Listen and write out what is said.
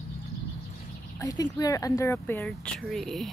I think we are under a pear tree.